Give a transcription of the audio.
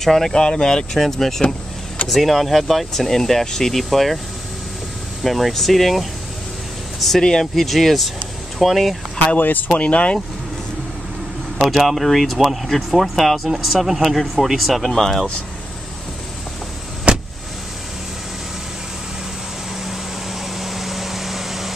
Electronic automatic transmission, xenon headlights, and in-dash CD player, memory seating. City MPG is 20, highway is 29. Odometer reads 104,747 miles.